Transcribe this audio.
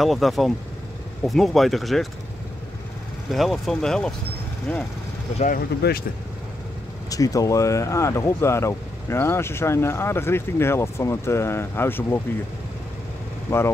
Helft daarvan, of nog beter gezegd, de helft van de helft. Ja, dat is eigenlijk het beste. Het schiet al aardig op daar ook. Ja, ze zijn aardig richting de helft van het huizenblok hier. Waar al.